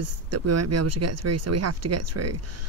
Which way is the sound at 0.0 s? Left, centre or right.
Right.